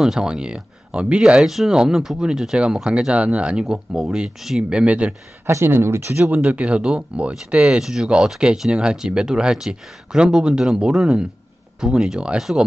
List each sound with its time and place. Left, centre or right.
0.0 s speech: centre
5.5 s speech: right
6.2 s speech: centre